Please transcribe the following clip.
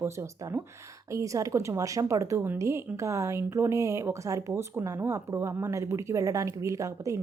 పోసి వస్తాను. ఈసారి కొంచెం వర్షం పడుతూ ఉంది. ఇంకా ఇంట్లోనే ఒకసారి పోసుకున్నాను. అప్పుడు అమ్మ అన్నది గుడికి వెళ్ళడానికి వీలు కాకపోతే.